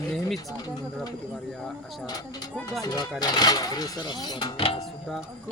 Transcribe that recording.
नेहमीच मुंदडा परिवार या अशा सेवा कार्यामध्ये अग्रेसर असतो आणि आजसुद्धा.